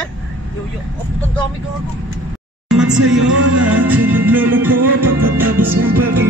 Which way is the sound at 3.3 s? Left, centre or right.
Centre.